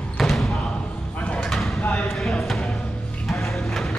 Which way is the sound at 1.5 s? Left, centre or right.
Centre.